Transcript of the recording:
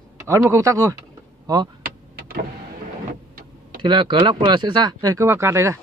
Ấn vào công tắc thôi. Đó. Thì là cửa lóc là sẽ ra. Đây các bác cạt này ra.